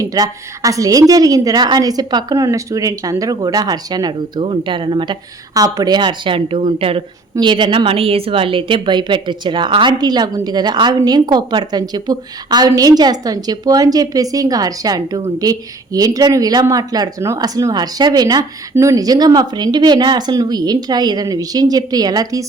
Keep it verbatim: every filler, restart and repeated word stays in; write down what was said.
ఏంట్రా, అసలు ఏం జరిగిందిరా అనేసి పక్కన ఉన్న స్టూడెంట్లు అందరూ కూడా హర్షాన్ని అడుగుతూ ఉంటారనమాట. అప్పుడే హర్ష అంటూ ఉంటారు, ఏదన్నా మన ఏసు వాళ్ళైతే భయపెట్టచ్చురా, ఆంటీ లాగుంది కదా, ఆవిడనేం కోప్పడతాను చెప్పు, ఆవిడనేం చేస్తాను చెప్పు అని చెప్పేసి ఇంకా హర్ష అంటూ ఉంటే, ఏంట్రా నువ్వు ఇలా మాట్లాడుతున్నావు, అసలు నువ్వు హర్షవేనా, నువ్వు నిజంగా మా ఫ్రెండ్వేనా, అసలు నువ్వు ఏంట్రా ఏదన్నా విషయం చెప్తే ఎలా తీసు